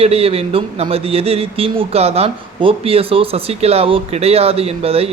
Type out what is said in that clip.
வேண்டும். நமது எதிரி திமுக தான், ஓபிஎஸ்ஓ சசிகலாவோ கிடையாது என்பதை.